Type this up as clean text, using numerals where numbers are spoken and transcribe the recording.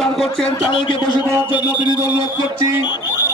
করছেন তাদেরকে বসে পড়ার জন্য বিনীত অনুরোধ করছি।